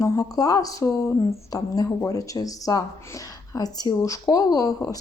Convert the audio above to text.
Класу, там, не говорячи за цілу школу.